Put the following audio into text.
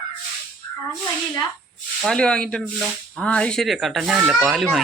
പാല് വാങ്ങിയില്ല. പാല് വാങ്ങിയിട്ടുണ്ടല്ലോ. ആ, അത് ശരിയാ, കട്ടൻ ചായ അല്ല, പാല് വാങ്ങി.